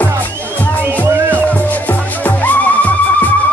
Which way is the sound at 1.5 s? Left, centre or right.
Left.